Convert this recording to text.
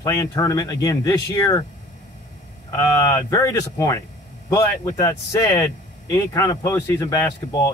Play-in tournament again this year. Very disappointing. But with that said, any kind of postseason basketball